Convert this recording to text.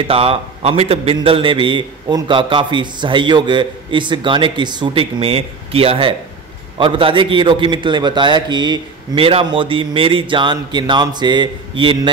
नेता अमित बिंदल ने भी उनका काफ़ी सहयोग इस गाने की शूटिंग में किया है। और बता दें कि रॉकी मित्तल ने बताया कि मेरा मोदी मेरी जान के नाम से ये।